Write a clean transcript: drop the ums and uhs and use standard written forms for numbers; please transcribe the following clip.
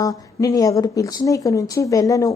నేను ఎవరు పిలిచినా ఇక నుంచి వెళ్ళను.